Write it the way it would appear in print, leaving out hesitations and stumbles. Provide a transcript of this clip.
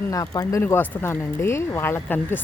నా పండుని కోస్తున్నానండి, వాళ్ళకి కనిపిస్తుంది.